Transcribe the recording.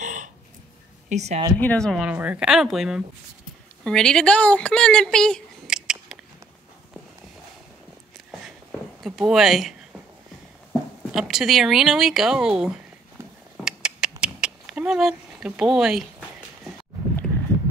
He's sad. He doesn't want to work. I don't blame him. Ready to go. Come on, Limpy. Good boy. Up to the arena we go. Come on, bud. Good boy.